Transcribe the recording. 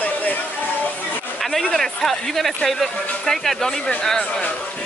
I know you're gonna say that. Take that. Don't even.